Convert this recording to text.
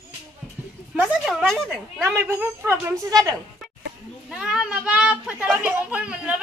मा जादों, मा जादों? ना मायबाफोर प्रब्लेमसो जादों? नोंहा माबा फोथाराव मैगंफोर मोनला।